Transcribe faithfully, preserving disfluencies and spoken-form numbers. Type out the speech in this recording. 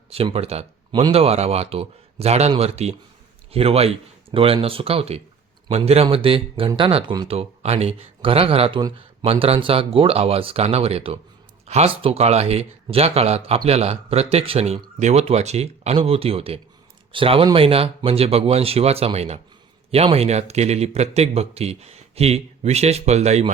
शिंपडतात. मंद वारा वाहतो, झाडांवरती हिरवाई डोळ्यांना सुखावते. मंदिरामध्ये घंटानाद घुमतो आणि घराघरातून मंत्रांचा गोड आवाज कानावर येतो. हाच तो काळ आहे ज्या काळात आपल्याला प्रत्येक क्षणी देवत्वाची अनुभूती होते. श्रावण महिना म्हणजे भगवान शिवाचा महिना. या महिन्यात केलेली प्रत्येक भक्ती ही विशेष फलदायी.